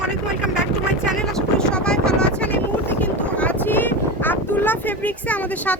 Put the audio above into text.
আলাইকুম, welcome back to my channel. আশা করি সবাই ভালো আছেন। এই মুহূর্তে কিন্তু আছি আব্দুল্লাহ ফেব্রিক্সে। আমাদের সাথে।